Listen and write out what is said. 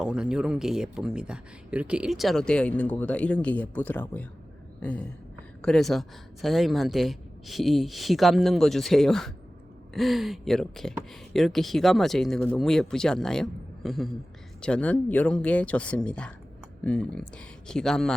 오는 요런 게 예쁩니다. 이렇게 일자로 되어 있는 것보다 이런 게 예쁘더라고요. 예. 그래서 사장님한테 휘감는 거 주세요. 이렇게 휘감아져 있는 거 너무 예쁘지 않나요? 저는 요런 게 좋습니다. 휘감아.